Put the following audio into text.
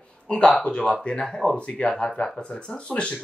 उनका आपको जवाब देना है और उसी के आधार पर आपका सिलेक्शन सुनिश्चित।